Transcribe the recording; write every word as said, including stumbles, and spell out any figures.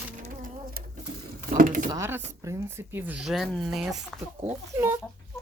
Але зараз, в принципі, вже не спекотно.